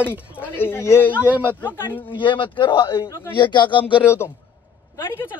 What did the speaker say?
ये मत करो, ये क्या काम कर रहे हो तुम? गाड़ी क्यों चला?